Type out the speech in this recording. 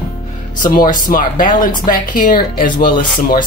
Some more Smart Balance back here, as well as some more